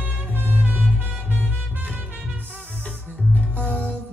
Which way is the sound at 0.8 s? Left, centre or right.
Left.